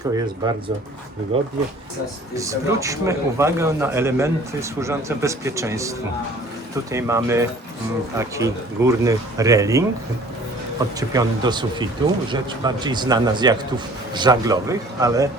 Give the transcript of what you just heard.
Jest bardzo wygodnie. Zwróćmy uwagę na elementy służące bezpieczeństwu. Tutaj mamy taki górny reling podczepiony do sufitu, rzecz bardziej znana z jachtów żaglowych, ale